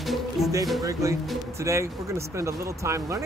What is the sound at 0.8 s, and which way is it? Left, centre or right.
Speech, right.